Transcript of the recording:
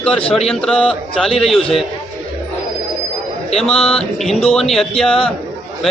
ષડયંત્ર ચાલી રહ્યું છે, તેમાં હિન્દુઓની હત્યા.